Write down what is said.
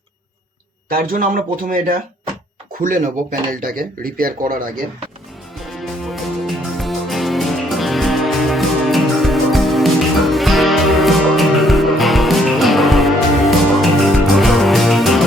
তার জন্য আমরা প্রথমে এটা খুলে নেব প্যানেলটাকে রিপেয়ার করার আগে।